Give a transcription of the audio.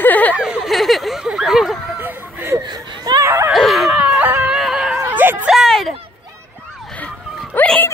Inside! What are you